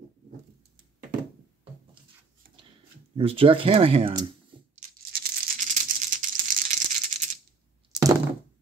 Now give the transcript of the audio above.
Here's Jack Hannahan.